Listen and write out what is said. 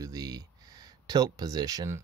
The tilt position.